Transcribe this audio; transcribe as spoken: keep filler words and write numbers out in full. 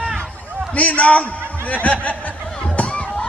Ninong.